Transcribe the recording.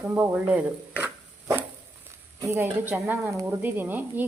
ತುಂಬ ಒಳ್ಳೆಯದು. ಈಗ ಇದು ಚೆನ್ನಾಗಿ ನಾನು ಹುರಿದಿದ್ದೀನಿ. ಈಗ.